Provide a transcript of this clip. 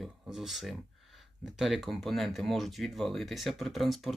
з усім. Деталі, компоненти можуть відвалитися при транспортуванні.